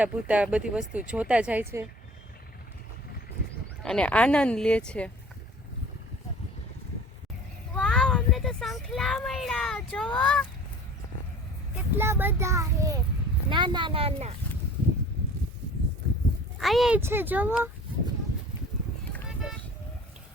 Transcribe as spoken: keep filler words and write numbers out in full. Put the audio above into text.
પૂરતા બધી વસ્તુ જોતા જાય છે અને આનંદ લે છે. વાવ, અમને તો સંખલા મળ્યા. જોવો, કેટલા બધા હે, નાના નાના. અહીંયા છે, જોવો.